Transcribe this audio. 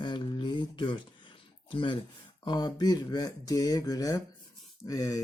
54. Deməli, A1 və D-yə görə.